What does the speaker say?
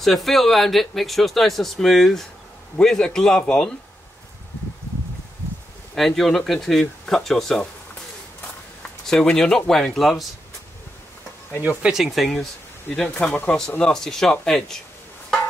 So feel around it, make sure it's nice and smooth with a glove on, and you're not going to cut yourself. So when you're not wearing gloves and you're fitting things, you don't come across a nasty sharp edge.